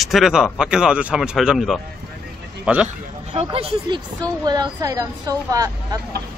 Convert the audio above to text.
테레사 밖에서 아주 잠을 잘 잡니다. 맞아? How can she sleep so well outside and so bad at home?